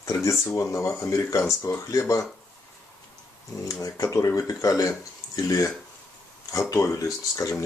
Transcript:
Традиционного американского хлеба, который выпекали или готовили, скажем,